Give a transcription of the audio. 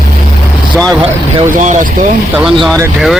ঢেউ জোয়ার আসতো, তখন জোয়ারের ঢেউয়ে।